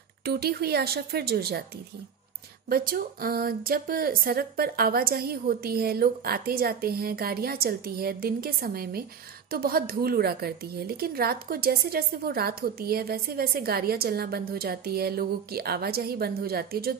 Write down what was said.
टूटी हुई आशा फिर जुड़ जाती थी। बच्चों, जब सड़क पर आवाजाही होती है, लोग आते जाते हैं, गाड़ियां चलती है दिन के समय में, तो बहुत धूल उड़ा करती है। लेकिन रात को जैसे जैसे वो रात होती है वैसे वैसे गाड़ियां चलना बंद हो जाती है, लोगों की आवाजाही बंद हो जाती है। जो